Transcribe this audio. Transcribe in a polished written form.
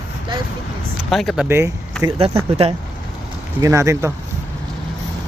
Planet Fitness. Ay, katabi. Sige, tara, tara, tayo. Tignan natin to.